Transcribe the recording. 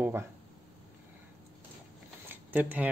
Vào. Tiếp theo.